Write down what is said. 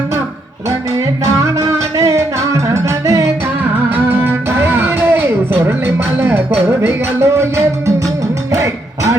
தனே நானே நானே நானா. சுருளி மலை குருவிகளோ என்.